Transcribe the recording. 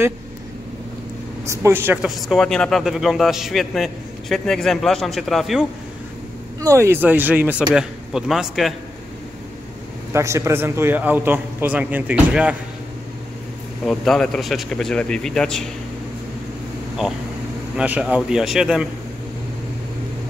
Spójrzcie, jak to wszystko ładnie naprawdę wygląda. Świetny, świetny egzemplarz nam się trafił. No i zajrzyjmy sobie pod maskę. Tak się prezentuje auto po zamkniętych drzwiach. Oddalę troszeczkę, będzie lepiej widać. O, nasze Audi A7.